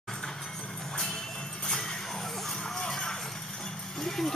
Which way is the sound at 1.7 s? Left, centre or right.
Centre.